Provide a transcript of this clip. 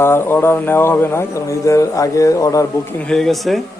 আর order নেওয়া হবে না, কারণ ঈদের আগে অর্ডার বুকিং হয়ে গেছে।